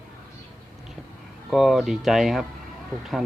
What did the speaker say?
ก็ดีใจครับทุกท่าน